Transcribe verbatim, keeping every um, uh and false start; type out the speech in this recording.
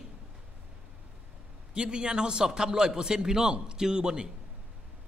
ຈິດວິນຍານເຮົາຊອບທຳຮ້ອຍເປີເຊັນພີ່ນ້ອງ ຈື່ບໍ່ນີ້?